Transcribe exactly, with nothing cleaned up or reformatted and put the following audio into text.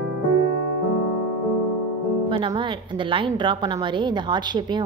இப்போ நம்ம இந்த லைன் ட்ரா பண்ண மாதிரி இந்த ஹார்ட் ஷேப்பையும்.